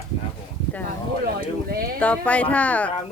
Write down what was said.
นะครับผม จ้ะ รออยู่แล้ว ต่อไปถ้า